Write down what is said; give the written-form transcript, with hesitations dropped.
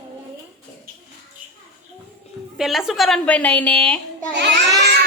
પહેલા શું કરવાનું ભાઈ નહીને?